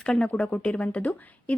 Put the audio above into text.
ಗಳನ್ನ ಕೂಡ ಕೊಟ್ಟಿರುವಂಥದ್ದು. ಇದು.